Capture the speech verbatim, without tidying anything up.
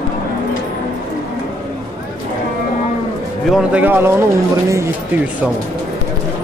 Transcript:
Bu yonidagi aloni o'n bir ming yetti yuz somon.